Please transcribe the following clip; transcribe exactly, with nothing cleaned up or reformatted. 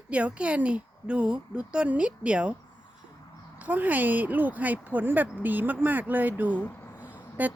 เดี๋ยวแค่นี้ดูดูต้นนิดเดียว เขาให้ลูกให้ผลแบบดีมากๆเลยดู แต่